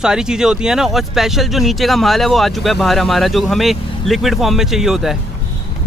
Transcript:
सारी चीज़ें होती हैं ना। और स्पेशल जो नीचे का माल है वो आ चुका है बाहर हमारा, जो हमें लिक्विड फॉर्म में चाहिए होता है।